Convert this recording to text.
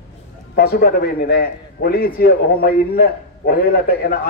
පසුබට වෙන්නේ නෑ. පොලිසිය ඔහොම ඉන්න ඔහෙලට එන.